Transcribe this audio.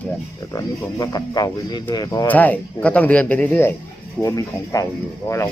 แต่ตอนนี้ผมก็ขัดเกลาไปเรื่อยๆเพราะว่า ใช่ก็ต้องเดินไปเรื่อย กลัวมีของเก่าอยู่เพราะว่าเรา